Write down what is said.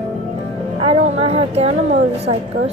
I don't know how to get on a motorcycle.